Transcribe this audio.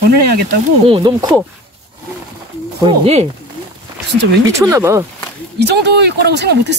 전을 해야겠다고? 어, 너무 커. 웬일? 진짜 웬일? 미쳤나봐. 이 정도일 거라고 생각 못했어.